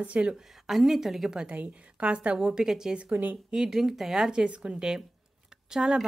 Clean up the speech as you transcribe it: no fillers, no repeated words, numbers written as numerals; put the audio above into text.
సమస్యలు అన్నీ తొలగిపోతాయి. కాస్త ఓపిక చేసుకుని ఈ డ్రింక్ తయారు చేసుకుంటే చాలా.